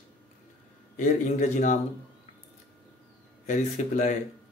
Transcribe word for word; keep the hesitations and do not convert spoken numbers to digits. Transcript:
এর ইংরেজি নাম এরিসিপেলায়ে।